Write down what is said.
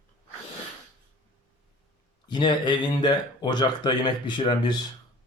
Yine evinde ocakta yemek pişiren bir